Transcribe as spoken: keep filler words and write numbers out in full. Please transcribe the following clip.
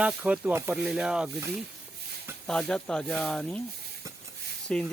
खत वापरलेल्या अगदी ताज्या ताज्या आणि सेंद्रिय.